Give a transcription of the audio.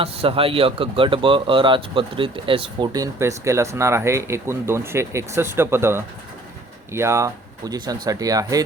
सहाय्यक गट ब अराजपत्रित S-14 पे स्केल असणार आहे. एकूण 261 पदं या पोझिशनसाठी आहेत.